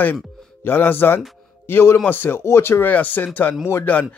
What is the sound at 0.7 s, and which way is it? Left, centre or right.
A man's voice, left.